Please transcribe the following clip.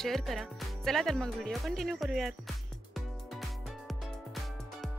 Share करा. चला तर मग व्हिडिओ कंटिन्यू करूयात.